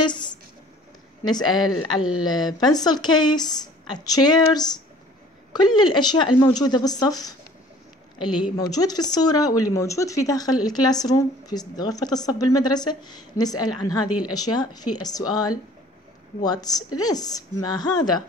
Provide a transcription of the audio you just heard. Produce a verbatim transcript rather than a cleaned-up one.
نسأل على ال pencil case، على ال chairs، كل الأشياء الموجودة بالصف، اللي موجود في الصورة واللي موجود في داخل ال classroom، في غرفة الصف بالمدرسة. نسأل عن هذه الأشياء في السؤال What's this؟ ما هذا؟